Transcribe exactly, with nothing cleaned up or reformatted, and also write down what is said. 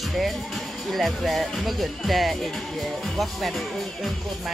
Illetve mögötte egy vakmerő önkormányzat.